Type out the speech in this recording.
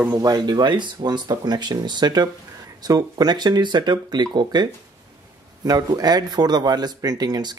Mobile device once the connection is set up. So connection is set up, click OK. Now to add for the wireless printing and